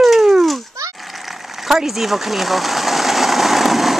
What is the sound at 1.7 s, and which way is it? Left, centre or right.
Sewing machine, centre.